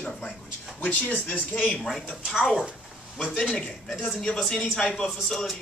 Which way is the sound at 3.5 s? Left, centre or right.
Centre.